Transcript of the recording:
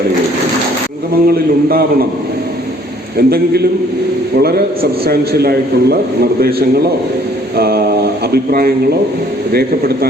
സംഗമങ്ങളിൽ ഉണ്ടാവണം. എന്തെങ്കിലും വളരെ സബ്സ്റ്റാൻഷ്യലായിട്ടുള്ള നിർദ്ദേശങ്ങളോ അഭിപ്രായങ്ങളോ രേഖപ്പെടുത്താൻ.